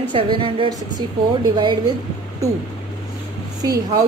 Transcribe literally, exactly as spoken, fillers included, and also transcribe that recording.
seven hundred sixty-four divide with two. See how.